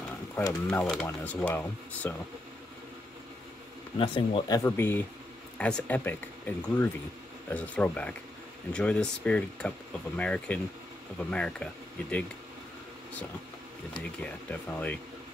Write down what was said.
Quite a mellow one as well. So nothing will ever be as epic and groovy as a Throbak. Enjoy this spirited cup of America. You dig? So, you dig? Yeah, definitely.